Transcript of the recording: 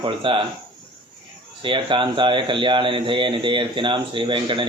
ಕೊಳ್ತಾ ಶ್ರೀಯಕಾಂತಾಯ Kalyana ನಿಧಯೇ ನಿಧಯರ್ತಿನಾಂ Shri Venkata.